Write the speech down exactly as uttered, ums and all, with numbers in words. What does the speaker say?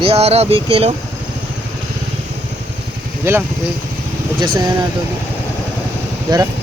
Di ara bikil oh. Sige lang, eh, adjust na yan nato. Dara.